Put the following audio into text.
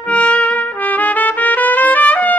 (no speech)